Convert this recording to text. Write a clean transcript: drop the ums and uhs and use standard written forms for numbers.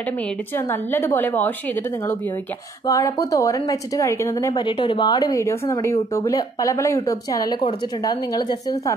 മേടിച്ച് നല്ലതുപോലെ വാഷ് ചെയ്തിട്ട് നിങ്ങൾ ഉപയോഗിക്കുക. വാഴപ്പൂ തോരൻ വെച്ചിട്ട് കഴിക്കുന്നതിനെ പറ്റിയിട്ട് ഒരുപാട് വീഡിയോസ് നമ്മുടെ യൂട്യൂബിൽ പല പല യൂട്യൂബ് ചാനലിൽ കൊടുത്തിട്ടുണ്ട്. അത് നിങ്ങൾ ജസ്റ്റ് ഒന്ന്